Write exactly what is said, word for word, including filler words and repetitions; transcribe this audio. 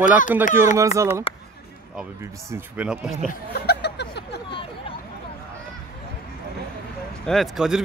Gol hakkındaki yorumlarınızı alalım. Abi bir bitsin şu penaltılarda. Evet, Kadir.